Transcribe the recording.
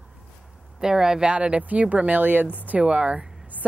There, I've added a few bromeliads to our